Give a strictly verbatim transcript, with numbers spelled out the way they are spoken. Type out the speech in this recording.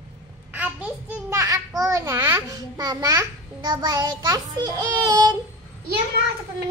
Habis cinta aku nah, Mama nggak boleh kasihin. Iya, Ma, cepet.